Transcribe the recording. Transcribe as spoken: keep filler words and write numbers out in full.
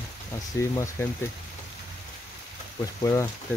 Así más gente pues pueda tener.